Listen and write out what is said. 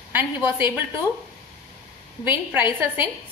And he was able to win prizes in